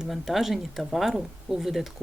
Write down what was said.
Відвантаженні товару у.